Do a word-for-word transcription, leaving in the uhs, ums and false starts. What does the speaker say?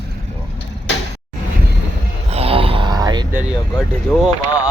હા, ઈડરિયો ગઢ જોવો.